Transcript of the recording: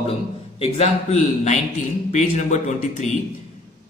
Example 19, page number 23.